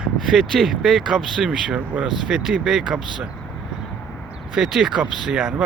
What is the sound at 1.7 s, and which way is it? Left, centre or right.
Speech, right.